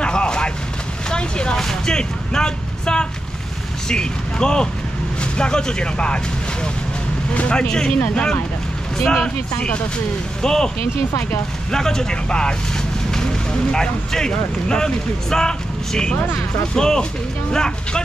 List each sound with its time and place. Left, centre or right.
0.0 s a sound: left
3.9 s speech: left
9.0 s speech: centre
10.4 s speech: centre
11.7 s speech: centre
13.1 s vehicle: centre
13.7 s speech: centre